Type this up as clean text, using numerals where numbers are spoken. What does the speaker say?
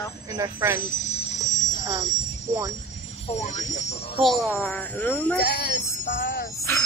And our friend, Juan. Juan. Yes, bus.